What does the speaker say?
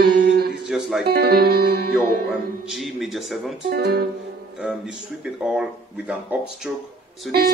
It's just like your G major seventh. You sweep it all with an upstroke. So this